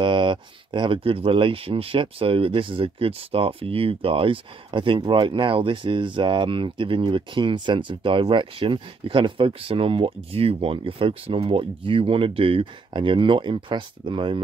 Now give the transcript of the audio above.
They have a good relationship, so this is a good start for you guys. I think right now this is giving you a keen sense of direction. You're kind of focusing on what you want. You're focusing on what you want to do, and you're not impressed at the moment.